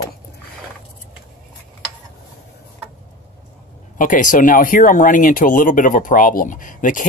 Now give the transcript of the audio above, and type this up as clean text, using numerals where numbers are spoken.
Okay, so now here I'm running into a little bit of a problem. The